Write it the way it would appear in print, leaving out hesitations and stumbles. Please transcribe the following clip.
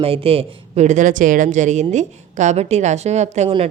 అయితే విడుదల చేయడం జరిగింది. కాబట్టి రాష్ట్ర వ్యాప్తంగా ఉన్న